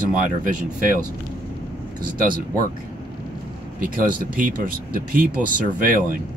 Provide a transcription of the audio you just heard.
Why their vision fails, because it doesn't work. Because the people surveilling